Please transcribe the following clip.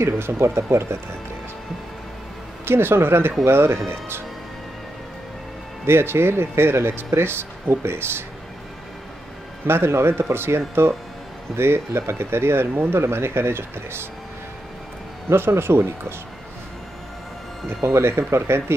Porque son puerta a puerta estas entregas. ¿Quiénes son los grandes jugadores en esto? DHL, Federal Express, UPS. Más del 90% de la paquetería del mundo la manejan ellos tres. No son los únicos. Les pongo el ejemplo argentino.